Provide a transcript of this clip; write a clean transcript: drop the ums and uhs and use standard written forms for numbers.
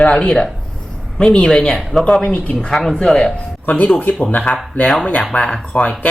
ลารีดอะ ไม่มีเลยเนี่ย แล้วก็ไม่มีกลิ่นค้างบนเสื้อเลยอะคนที่ดูคลิปผมนะครับ แล้วไม่อยากมาคอยแก้